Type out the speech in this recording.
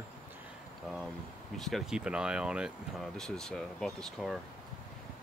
You just got to keep an eye on it. This is I bought this car.